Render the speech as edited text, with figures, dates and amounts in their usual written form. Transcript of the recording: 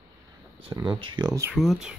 Synergy ausführt.